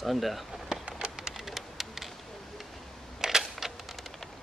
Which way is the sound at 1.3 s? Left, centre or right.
Centre.